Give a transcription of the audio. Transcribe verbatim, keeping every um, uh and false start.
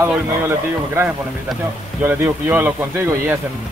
Y no, yo les digo, gracias por la invitación. Yo les digo que yo lo consigo y ese.